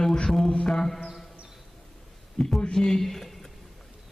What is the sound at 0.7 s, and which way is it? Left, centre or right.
Speech, centre.